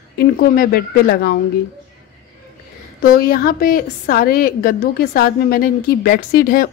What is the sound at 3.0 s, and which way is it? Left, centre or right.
A woman's voice, left.